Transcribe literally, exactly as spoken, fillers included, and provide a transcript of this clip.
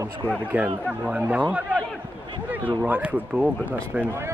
Bromsgrove again, Ryan Marr, little right foot ball, but that's been